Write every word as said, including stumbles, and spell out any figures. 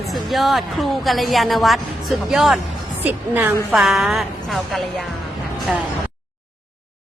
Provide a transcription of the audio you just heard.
สุดยอดครูกัลยาณวัฒน์สุดยอดสิทธินางฟ้า ชาวกัลยาค่ะ ค่ะ